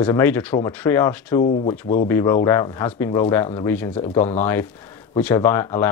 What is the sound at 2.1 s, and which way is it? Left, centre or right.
Speech, centre.